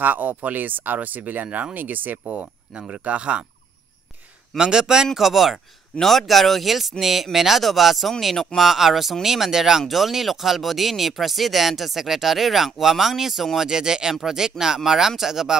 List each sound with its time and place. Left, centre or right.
0.0 s speech: right
2.9 s speech: right
4.6 s speech: centre
5.1 s speech: centre
13.7 s speech: centre